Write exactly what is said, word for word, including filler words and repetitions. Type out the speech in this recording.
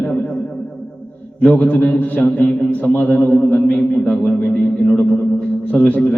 ലോകത്തിന് ശാന്തിയും സമാധാനവും നന്മയും ഉണ്ടാകുവാൻ വേണ്ടി എന്നോടൊപ്പം സർവശക്തനായ.